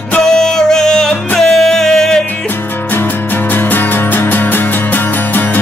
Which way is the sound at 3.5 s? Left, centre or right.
Left.